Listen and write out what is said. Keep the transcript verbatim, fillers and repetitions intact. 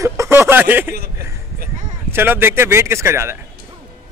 चलो अब देखते हैं वेट किसका ज़्यादा है।